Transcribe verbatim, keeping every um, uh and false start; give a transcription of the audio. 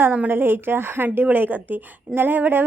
നമ്മുടെ ലൈറ്റ് അടിപൊളിയായി കത്തി. ഇന്നലെ ഇവിടെ.